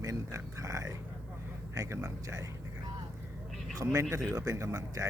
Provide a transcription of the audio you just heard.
เมนต์ทักทาย ให้กำลังใจนะครับ คอมเมนต์ก็ถือว่าเป็นกำลังใจ